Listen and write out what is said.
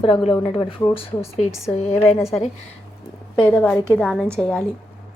రంగులో ఉన్నటువంటి fruits, sweets ఏవైనా సరే పేదవారికి దానం చేయాలి.